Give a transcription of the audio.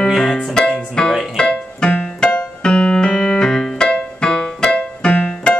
We add some things in the right hand.